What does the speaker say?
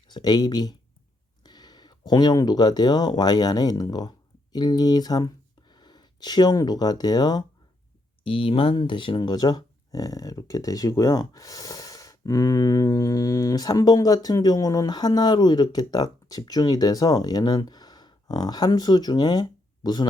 그래서 AB 공역 누가 되어? Y 안에 있는 거 1, 2, 3. 치역 누가 되어? 2만 되시는 거죠. 예, 이렇게 되시고요. 3번 같은 경우는 하나로 이렇게 딱 집중이 돼서 얘는 함수 중에 무슨